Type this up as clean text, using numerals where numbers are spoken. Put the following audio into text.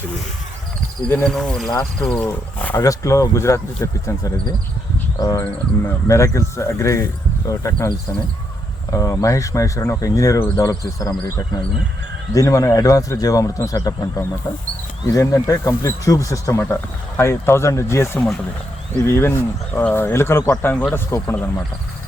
ఇది నేను లాస్ట్ ఆగస్ట్లో గుజరాత్ నుంచి తెప్పించాను సార్. ఇది miracles agri technologies అని మహేష్ మహేశ్వర్ అని ఒక ఇంజనీర్ డెవలప్ చేస్తారు అన్నమాట ఈ టెక్నాలజీని. దీన్ని మనం అడ్వాన్స్డ్ జీవామృతం సెటప్ అంటాం అన్నమాట. ఇదేంటంటే complete tube system అన్నమాట. 5000 GSM ఉంటుంది. ఇవి ఈవెన్ ఎలుకలు కొట్టడానికి కూడా స్కోప్ ఉండదు అనమాట.